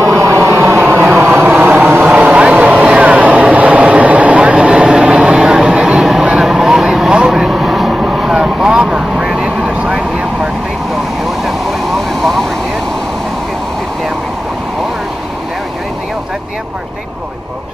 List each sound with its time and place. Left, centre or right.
0.0 s vehicle: right
0.7 s vehicle: right
2.0 s vehicle: centre
12.2 s vehicle: centre